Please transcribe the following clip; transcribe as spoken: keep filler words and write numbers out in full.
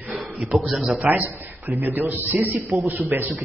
E poucos anos atrás, falei: meu Deus, se esse povo soubesse o que